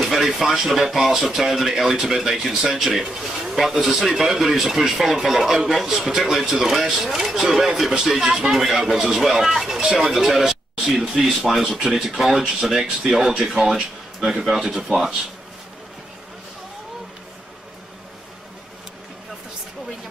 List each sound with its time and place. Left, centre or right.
0.1 s a sound: centre
0.7 s speech: centre
13.6 s speech: centre
14.2 s speech: centre